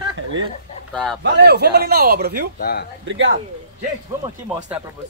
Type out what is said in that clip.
Beleza? Tá. Valeu, vamos ali na obra, viu? Tá. Obrigado. Gente, vamos aqui mostrar pra vocês.